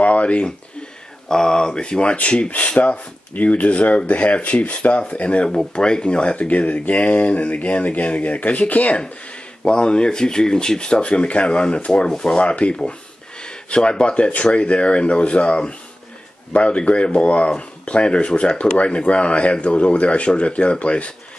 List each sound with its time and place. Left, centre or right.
0.0 s a sound: left
1.3 s speech: centre; by 5.5 s left
5.5 s speech: centre
6.4 s speech: left
9.7 s speech: left
12.1 s speech: centre
12.4 s speech: left